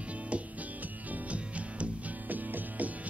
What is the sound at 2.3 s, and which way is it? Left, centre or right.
Music, right.